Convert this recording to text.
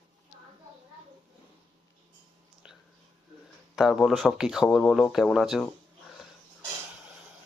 তার বলো, সব কি খবর বলো, কেমন আছো?